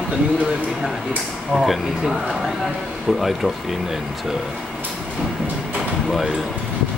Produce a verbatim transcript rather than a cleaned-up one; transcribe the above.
You can put eye drops in and uh, buy.